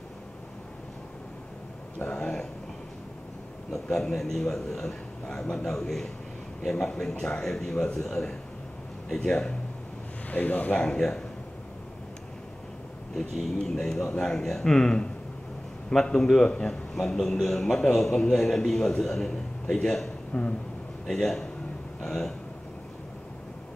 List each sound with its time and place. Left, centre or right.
2.0 s a sound: centre
3.7 s a man's voice: centre
10.3 s speech: left
10.8 s a man's voice: centre
13.3 s a man's voice: centre